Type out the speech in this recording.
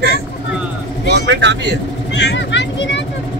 Government Dhabi है।